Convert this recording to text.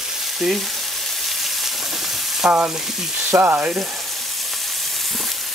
See? On each side.